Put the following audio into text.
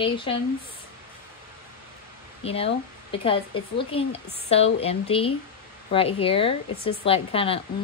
You know, because it's looking so empty right here. It's just like kind of,